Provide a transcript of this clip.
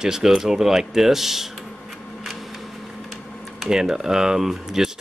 Just goes over like this, and just